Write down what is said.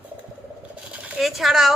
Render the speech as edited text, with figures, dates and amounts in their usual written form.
এছাড়াও।